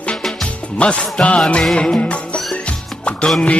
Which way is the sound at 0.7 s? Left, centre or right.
Left.